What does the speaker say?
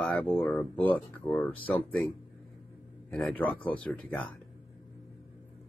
Bible or a book or something, and I draw closer to God.